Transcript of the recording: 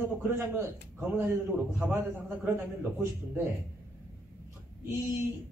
그런 장면, 검은 사제들도 그렇고 사바하에서 항상 그런 장면을 넣고 싶은데 이.